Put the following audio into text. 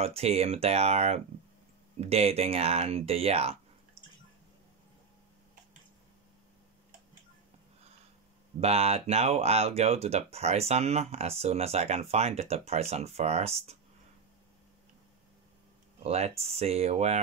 Team, they are dating and yeah. But now I'll go to the prison as soon as I can find the prison first. Let's see, where